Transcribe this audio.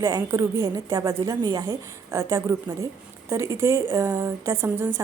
अँकर उभी आहे ना, त्या बाजूला मी आहे त्या ग्रुपमध्ये. तर इथे त्या समजून.